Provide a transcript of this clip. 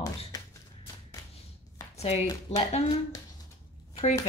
So let them prove.